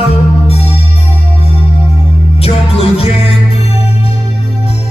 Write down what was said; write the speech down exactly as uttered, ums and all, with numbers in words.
Теплый день.